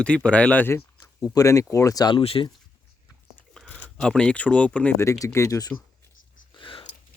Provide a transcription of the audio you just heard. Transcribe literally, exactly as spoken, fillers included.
થી ભરાયેલા છે. ઉપર એની કોળ ચાલુ છે. આપણે એક છોડવા ઉપર નહીં, દરેક જગ્યાએ જોશું.